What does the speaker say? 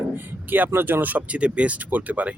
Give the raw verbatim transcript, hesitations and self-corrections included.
কি আপনার জন্য সবচেয়ে বেস্ট করতে পারে।